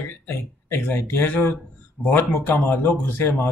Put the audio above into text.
Anxiety है जो बहुत मुक्का मार लो, घुसे मार।